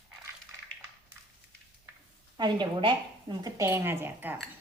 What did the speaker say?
അതിന്റെ കൂടെ നമുക്ക് തേങ്ങ ചേർക്കാം.